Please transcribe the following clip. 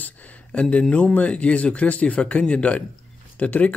en dän Nomen Jesu Christi vekjindjen deeden. Daut Rikj